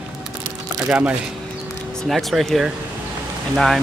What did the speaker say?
I got my snacks right here, and I'm